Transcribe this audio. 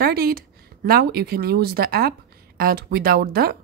Started. Now you can use the app and without the